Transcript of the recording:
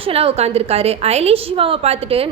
உட்காந்துருக்காரு. அயலி சிவாவை பார்த்துட்டு.